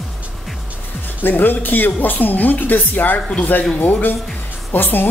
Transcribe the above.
Lembrando que eu gosto muito desse arco do velho Logan, gosto muito.